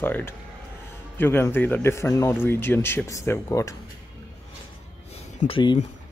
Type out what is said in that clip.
Side, you can see the different Norwegian ships they've got. Dream.